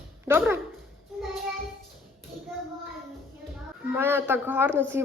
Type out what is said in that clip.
Добре? У мене так гарно ці.